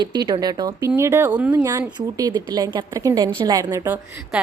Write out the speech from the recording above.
എത്തിയിട്ടുണ്ട് കേട്ടോ. പിന്നീട് ഒന്നും ഞാൻ ഷൂട്ട് ചെയ്തിട്ടില്ല, എനിക്ക് അത്രയ്ക്കും ടെൻഷനിലായിരുന്നു കേട്ടോ.